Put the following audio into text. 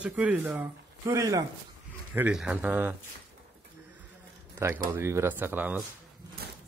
Ko'ringlar, ko'ringlar. Ko'ringlar, ha. Так, hozir vibratsiya qilamiz.